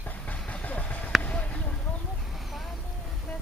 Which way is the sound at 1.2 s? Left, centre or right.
Left.